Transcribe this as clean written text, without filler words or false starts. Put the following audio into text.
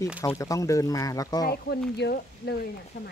ที่เขาจะต้องเดินมาแล้วก็ ใช้คนเยอะเลยเนี่ยสมัย